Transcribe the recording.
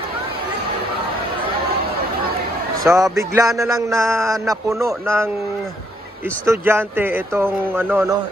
So bigla na lang na napuno ng estudyante itong ano, no,